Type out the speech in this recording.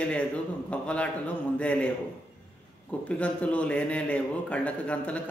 లేదు, గవ్వలాటలు ముందే లేవు, కుప్పిగంతులు లేనే లేవు, కళ్ళకు గంతలు.